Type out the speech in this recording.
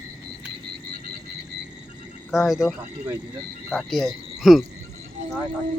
काय आहे तो? काठी पाहिजे ना. काठी आहे. नाही, काठी.